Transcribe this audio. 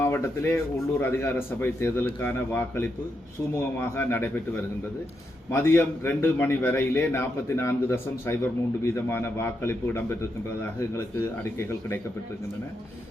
மாவட்டத்திலே உள்ளூர் அதிகார சபை தேர்தலுக்கான வாக்களிப்பு சுமூகமாக நடைபெற்று வருகின்றது. மதியம் 2 மணி வரையிலே 44.03 வீதமான வாக்களிப்பு இடம்பெற்றிருக்கின்றதாக எங்களுக்கு அறிக்கைகள் கிடைக்கப்பட்டிருக்கின்றன.